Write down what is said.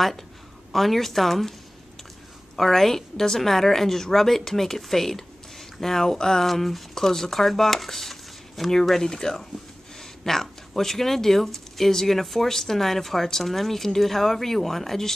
On your thumb, alright, doesn't matter, and just rub it to make it fade. Now, close the card box, and you're ready to go. Now, what you're going to do is you're going to force the Nine of Hearts on them. You can do it however you want. I just